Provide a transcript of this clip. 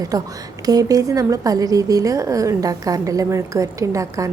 കേട്ടോ. കേബേജ് നമ്മൾ പല രീതിയിൽ ഉണ്ടാക്കാറുണ്ടല്ലേ, മെഴുക്ക് പുരട്ടി ഉണ്ടാക്കാറുണ്ട്.